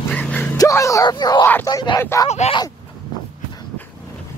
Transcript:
Tyler, if you're watching this, help me!